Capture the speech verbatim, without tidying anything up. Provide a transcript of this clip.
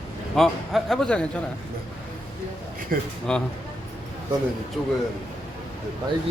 어, 해- 해보세요. 괜찮아요. 어. 일단은 이쪽은 이제 딸기.